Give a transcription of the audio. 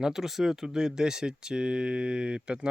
Натрусили туди 10-15.